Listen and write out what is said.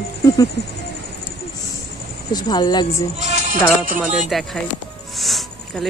বেশ ভালো লাগছে। দাঁড়াও তোমাদের দেখাই। তাহলে।